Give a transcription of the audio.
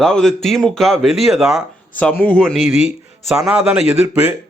அதாவது திமுக வெளியே தான் சமூக நீதி, சனாதன எதிர்ப்பு,